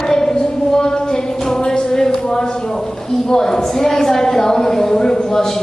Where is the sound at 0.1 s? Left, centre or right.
Centre.